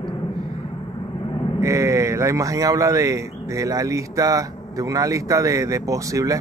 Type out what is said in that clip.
La imagen habla de la lista, de una lista de posibles